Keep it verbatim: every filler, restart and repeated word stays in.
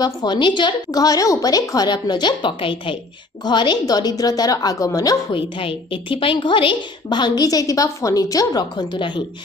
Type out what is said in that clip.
Furniture ଘର ଉପରେ ଖରାପ ନଜର ପକାଇଥାଏ। ଘରେ ଦରିଦ୍ରତାର ଆଗମନ ହୋଇଥାଏ। ଏଥିପାଇଁ ଘରେ ଭାଙ୍ଗି ଯାଇଥିବା ଫର୍ଣ୍ଣିଚର ରଖନ୍ତୁ ନାହିଁ।